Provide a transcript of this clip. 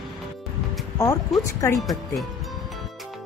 और कुछ कड़ी पत्ते।